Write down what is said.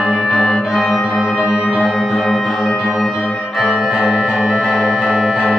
(no speech)